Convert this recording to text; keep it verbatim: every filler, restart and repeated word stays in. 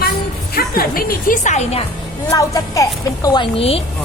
มันถ้าเกิดไม่มีที่ใส่เนี่ย เราจะแกะเป็นตัวอย่างนี้